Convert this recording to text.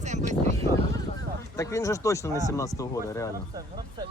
Так він же ж точно не 17-го года, реально.